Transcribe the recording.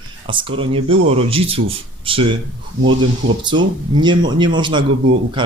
A skoro nie było rodziców przy młodym chłopcu, nie można go było ukarać.